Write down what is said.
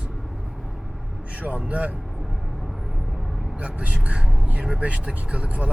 Şu anda yaklaşık 25 dakikalık falan.